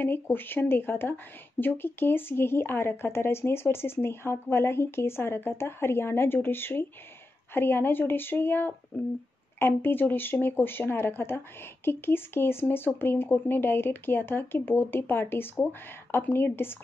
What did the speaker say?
मैंने एक क्वेश्चन देखा था जो कि केस यही आ रखा था, रजनेश वर्सेस नेहा वाला ही केस आ रखा था। हरियाणा जुडिशरी या एमपी जुडिशरी में क्वेश्चन आ रखा था कि किस केस में सुप्रीम कोर्ट ने डायरेक्ट किया था कि both the parties को अपनी।